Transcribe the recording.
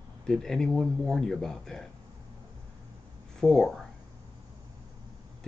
Did anyone warn you about that? 4.